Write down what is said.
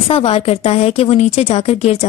ऐसा वार करता है कि वो नीचे जाकर गिर जाता।